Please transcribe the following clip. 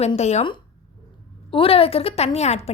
வெந்தயம். ஊற வைக்கிறதுக்கு தண்ணி ஆட்.